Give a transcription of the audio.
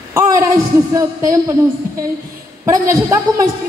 Horas do seu tempo, não sei, para me ajudar com uma inscrição.